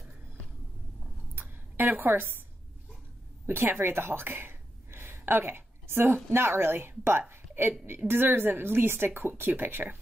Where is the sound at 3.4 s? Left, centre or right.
Right.